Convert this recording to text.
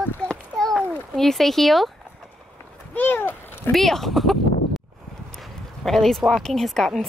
You say heel? Heel. Beel. Riley's walking has gotten